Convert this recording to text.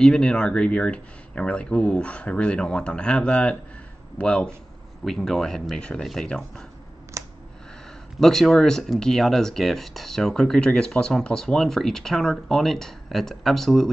Even in our graveyard, and we're like, ooh, I really don't want them to have that. Well, we can go ahead and make sure that they don't. Luxior's Giada's Gift. So equipped creature gets +1/+1 for each counter on it. That's absolutely